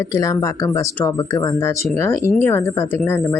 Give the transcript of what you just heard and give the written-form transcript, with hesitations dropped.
Kilambakkam bus ஸ்டாப்புக்கு வந்தாச்சுங்க. இங்கே வந்து பார்த்திங்கன்னா இந்த மாதிரி.